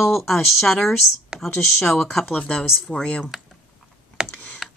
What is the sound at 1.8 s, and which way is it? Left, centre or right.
Speech, centre.